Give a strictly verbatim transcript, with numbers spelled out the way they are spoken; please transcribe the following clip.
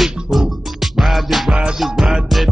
Big hoe. Ride it, ride it, ride that.